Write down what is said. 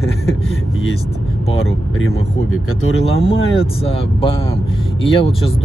Есть пару Рема Хобби, которые ломаются, бам. И я вот сейчас